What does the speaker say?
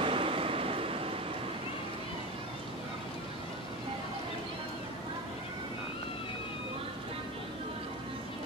(no speech)